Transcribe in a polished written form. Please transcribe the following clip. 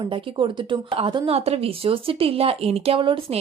ഉണ്ടാക്കി കൊടുത്തിട്ടും അതൊന്നും അത്ര വിശ്വസിച്ചിട്ടില്ല. എനിക്ക് അവളോട്